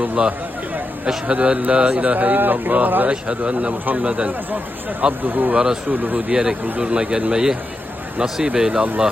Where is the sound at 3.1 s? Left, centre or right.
Right.